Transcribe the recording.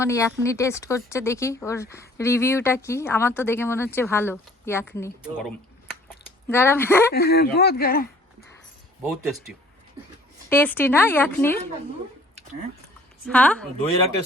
ইয়াখনি test করছে, দেখি ওর রিভিউটা কি। আমার তো দেখে মনে হচ্ছে ভালো ইয়াখনি। গরম। গরম। বহুত গরম। বহুত টেস্টি। টেস্টি না ইয়াখনি? হ্যাঁ। দইয়ের একটা।